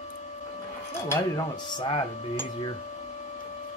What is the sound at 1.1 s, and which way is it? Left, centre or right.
Speech, centre.